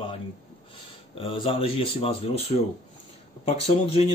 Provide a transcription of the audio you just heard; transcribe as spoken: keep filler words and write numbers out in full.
Záleží, jestli vás vylosujou. Pak samozřejmě